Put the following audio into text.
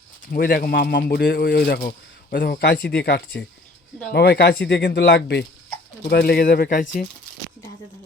ওই দেখো মাম্মাম বুড়ি, ওই ওই দেখো, ওই দেখো কাঁচি দিয়ে কাটছে। বাবাই, কাঁচি দিয়ে কিন্তু লাগবে, কোথায় লেগে যাবে কাঁচি। হাতে ধরো।